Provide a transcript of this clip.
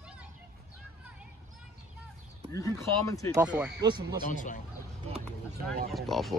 You can commentate. Ball four. Listen, listen. Don't swing. It's ball four.